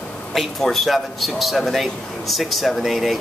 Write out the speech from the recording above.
847-678-6788.